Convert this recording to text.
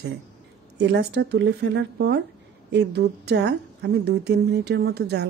এলাচটা তুলে ফেলার পর এই দুধটা আমি 2-3 মিনিটের মতো জাল।